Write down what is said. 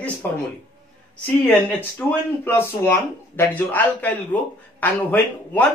This formula CnH2n plus 1, that is your alkyl group, and when one